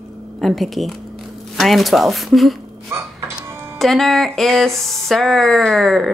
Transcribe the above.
I'm picky. I am 12. Dinner is served.